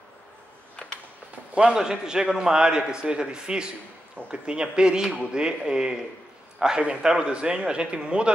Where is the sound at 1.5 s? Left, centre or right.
Right.